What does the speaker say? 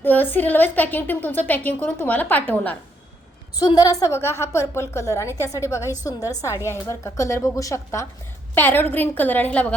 Serial wise packing team तुमचं packing करून तुम्हाला पाठवणार. सुंदर असा बघा हा पर्पल कलर आणि त्यासाठी बघा ही सुंदर साडी आहे बरं का. कलर बघू शकता, parrot green colour आणि ह्याला बघा.